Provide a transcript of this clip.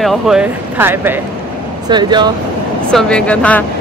有回台北，所以就顺便跟他。